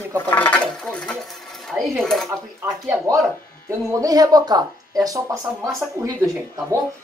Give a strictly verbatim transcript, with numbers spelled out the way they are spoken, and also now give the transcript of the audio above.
A parede aqui, ó, cozinha. Aí, gente, aqui agora eu não vou nem rebocar. É só passar massa corrida, gente, tá bom?